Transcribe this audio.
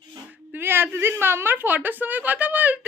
তুমি এতদিন মাম্মার ফটোর সঙ্গে কথা বলতে?